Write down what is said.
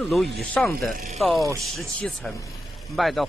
楼以上的到17层卖的。